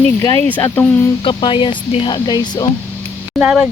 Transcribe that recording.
Ni guys atong kapayas diha guys oh. Nara.